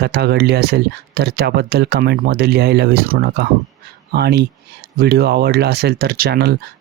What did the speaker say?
कथा घडली असेल तर त्याबद्दल कमेंटमध्ये लिहायला विसरू नका आणि व्हिडिओ आवडला असेल तर चॅनल.